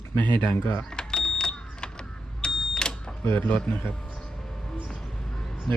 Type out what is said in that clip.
ไม่ให้ดังก็ เปิดรถนะครับ